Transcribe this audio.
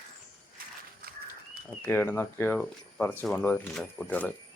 ഒക്കെ എവിടുന്നൊക്കെയോ പറിച്ച് കൊണ്ടുവന്നിട്ടുണ്ട് കുട്ടികൾ.